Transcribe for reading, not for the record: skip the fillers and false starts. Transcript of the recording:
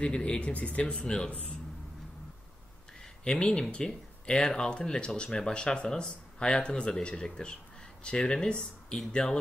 Bir eğitim sistemi sunuyoruz. Eminim ki eğer altın ile çalışmaya başlarsanız hayatınız da değişecektir. Çevreniz iddialı.